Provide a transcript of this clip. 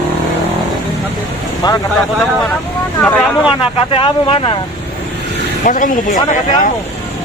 Mana KTA-mu mana? KTA-mu mana? KTA-mu mana? Masa kamu nggak punya? Mana KTA-mu?